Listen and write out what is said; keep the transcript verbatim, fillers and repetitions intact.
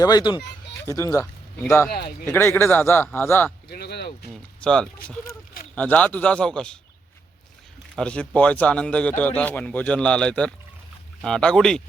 हे बघ, इथून इथून जा जा, इकडे इकडे जा, जा, हा जा. हम्म, चल हा, जा तू, जा सावकाश. हर्षित पोहायचा आनंद घेतोय आता, वनभोजनला आलाय तर. हा, टाक उडी.